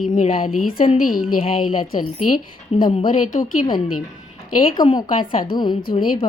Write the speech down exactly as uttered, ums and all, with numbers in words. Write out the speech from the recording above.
मिळाली संधी लिहायला चलती, नंबर येतो की बंदी. एक मोका साधून जुळे.